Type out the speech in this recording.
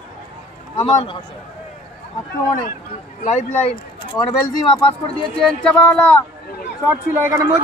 আমান আক্রমণে life line, ওখানে বেলজিমা pass করে দিয়েছেন, চাবালা শট ছিল এখানে।